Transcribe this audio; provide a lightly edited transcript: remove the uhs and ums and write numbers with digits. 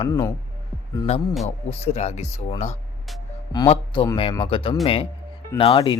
ನಮ್ಮ ಉಸಿರಾಗಿಸೋಣ. ಮತ್ತೊಮ್ಮೆ ಮಗದೊಮ್ಮೆ ನಾಡಿನ.